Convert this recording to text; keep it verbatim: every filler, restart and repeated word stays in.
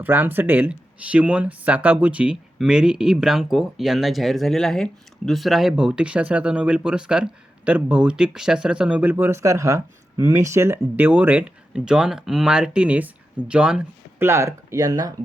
Ramsdell, Shimon Sakaguchi, Mary E Brunkow यांना जाहीर झालेला आहे. दुसरा आहे भौतिकशास्त्राचा नोबेल पुरस्कार. तर भौतिकशास्त्राचा नोबेल पुरस्कार हा Michel Devoret, John Martinis, John Clarke यांना.